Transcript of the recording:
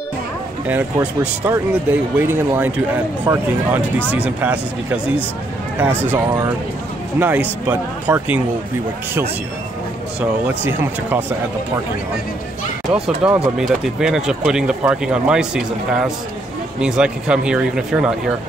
And of course, we're starting the day waiting in line to add parking onto these season passes because these passes are nice, but parking will be what kills you. So let's see how much it costs to add the parking on. It also dawns on me that the advantage of putting the parking on my season pass means I can come here even if you're not here.